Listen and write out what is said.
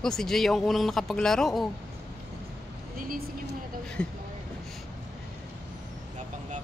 Oh, si Jay ang unang nakapaglaro, oh. Linisin niyo muna daw yung floor. Lapang.